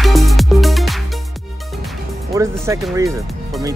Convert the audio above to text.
What is the second reason for me